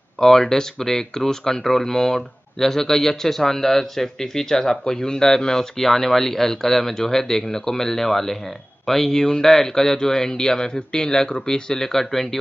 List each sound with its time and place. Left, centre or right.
0.2 s speech: centre; by 11.6 s left
11.7 s speech: centre